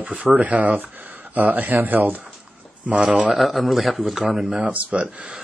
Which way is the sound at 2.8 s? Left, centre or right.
Right.